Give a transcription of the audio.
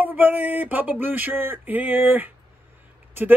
Everybody, Papa Blueshirt here. Today